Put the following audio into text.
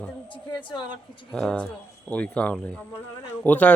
লুচি খেয়েছো, আবার খিচুড়ি হ্যাঁ, খেয়েছো, ওই কারণে। অম্বল হবে না? কোথায়?